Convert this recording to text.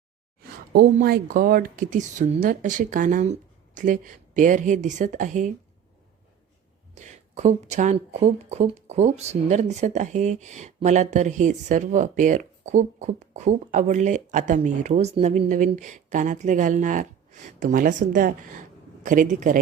O my God, किती सुंदर असे कानातले पेअर हे दिसत आहे. खूप छान, खूप खूप खूप सुंदर दिसत आहे. मला तर हे सर्व पेअर खूप खूप खूप आवडले. आता मी रोज नवीन नवीन कानातले घालणार. तुम्हालासुद्धा खरेदी करायची.